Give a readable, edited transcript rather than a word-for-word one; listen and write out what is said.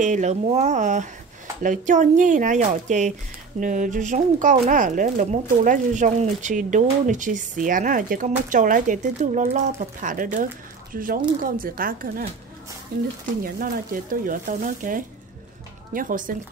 Lỡ mua lỡ cho nhẹ nè nhỏ chị nửa rong câu nè lỡ mua tu lấy rong nửa chỉ đu nửa chỉ xía nè chị có mua trâu lấy chị tôi tu lo lo phà phà đó đó rong con gì cả cơ nè nên tôi nhớ nó là chị tôi vừa tao nó cái nhớ hồ sinh.